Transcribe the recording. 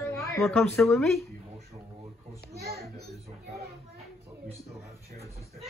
You want to come sit with me? The emotional roller coaster ride that is Oak Island, but we still have chances to.